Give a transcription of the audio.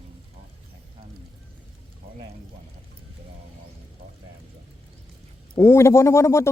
เคาะ action เคาะแรงดูก่อนนะครับจะลองเคาะแรงดูก่อน อุ้ยนภพนภพนภพตรง